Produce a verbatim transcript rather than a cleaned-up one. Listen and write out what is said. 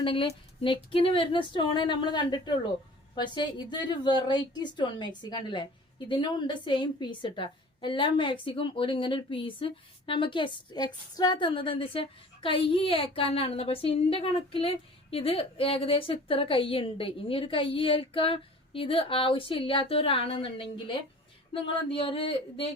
ഉണ്ടെങ്കിൽ നെക്കിന് വരുന്ന സ്റ്റോണേ നമ്മൾ കണ്ടിട്ടുള്ളൂ. പക്ഷെ ഇതൊരു variety stone maxi കണ്ടില്ലേ? ഇതിനും ഉണ്ട് സെയിം പീസ് ഇട്ടാ. എല്ലാ മാക്സിക്കും ഒരു ഇങ്ങനെ ഒരു പീസ് നമുക്ക് എക്സ്ട്രാ തന്നത് എന്താ വെച്ചാൽ കൈ ഏക്കാനാണെന്ന്. പക്ഷെ എന്റെ കണക്കില് ഇത് ഏകദേശം ഇത്ര കൈയുണ്ട്. ഇനി ഒരു കൈ ഏൽക്കാൻ ഇത് ആവശ്യമില്ലാത്തവരാണെന്നുണ്ടെങ്കിൽ നിങ്ങൾ എന്ത് ചെയ്യുക, ഒരു ഇത്.